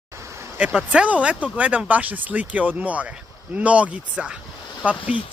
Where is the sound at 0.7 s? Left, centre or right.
Centre.